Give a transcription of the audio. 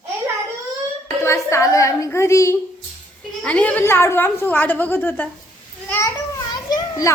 7 वाजता आलोय आम्ही घरी आणि हे पण लाडू आमचं वाट बघत होता. लाडू.